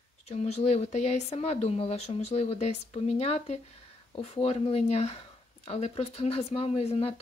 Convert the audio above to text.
Що, можливо, та я і сама думала, що, можливо, десь поміняти оформлення, але просто в нас з мамою занадто.